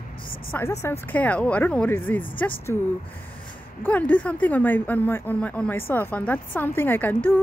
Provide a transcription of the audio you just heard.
Is that self-care? Oh, I don't know what it is. Just to go and do something on myself, and that's something I can do.